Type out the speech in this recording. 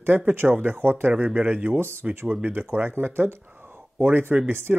Temperature of the hotair will be reduced, which will be the correct method, or it will be still